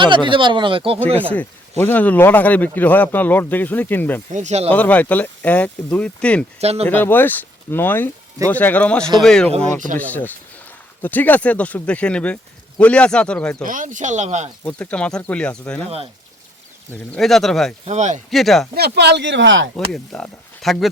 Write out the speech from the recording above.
পারবে না। দিতে পারবো না ভাই, কখনোই না। ঠিক আছে, ওই জন্য লট আকারে বিক্রি হয়, আপনার লট দেখে শুনে কিনবেন। ইনশাআল্লাহ। আতর ভাই, তাহলে 1 2 3, 4 নম্বর। এটার বয়স 9 10 11 মাস হবে এরকম আমার একটা বিশ্বাস। তো ঠিক আছে, দর্শক দেখে নেবে। কলি আছে আতর ভাই তো? হ্যাঁ ইনশাআল্লাহ ভাই। প্রত্যেকটা মাথার কলি আছে, তাই না? হ্যাঁ ভাই। দেখে নেবে। এই যে আতর ভাই। হ্যাঁ ভাই। কি এটা? নেপালগির ভাই। ওরে দাদা, থাকবে।